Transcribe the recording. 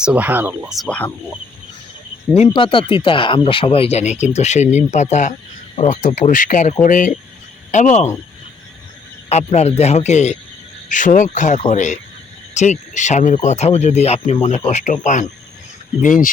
সুবহানাল্লাহ, সুবহানাল্লাহ। নিম পাতা তিতা আমরা সবাই জানি, কিন্তু সেই নিম পাতা রক্ত পরিষ্কার করে এবং আপনার দেহকে সুরক্ষা করে। ঠিক স্বামীর কথাও যদি আপনি মনে কষ্ট পান, দিন।